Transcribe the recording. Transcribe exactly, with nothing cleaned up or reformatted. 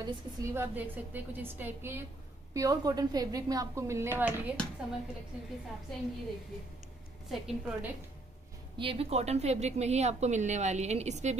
इसकी स्लीव आप देख सकते हैं कुछ इस टाइप की, pure cotton fabric में आपको मिलने वाली है समर कलेक्शन के हिसाब से। एंड ये देखिए सेकंड प्रोडक्ट, ये भी कॉटन फैब्रिक में ही आपको मिलने वाली है। एंड इस पे भी।